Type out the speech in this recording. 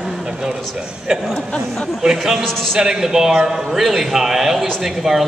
I've noticed that. When it comes to setting the bar really high, I always think of our